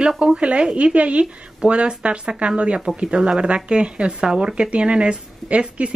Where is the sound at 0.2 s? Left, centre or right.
Right.